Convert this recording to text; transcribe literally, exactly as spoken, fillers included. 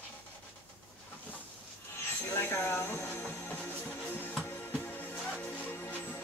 You like our owl?